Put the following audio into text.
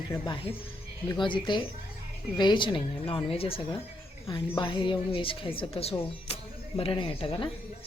इकडे बाहेर, because इथे व्हेज नाही आहे, नॉनव्हेज आहे सगळं आणि बाहेर येऊन व्हेज खायचं तर सो बरं नाही वाटत ना.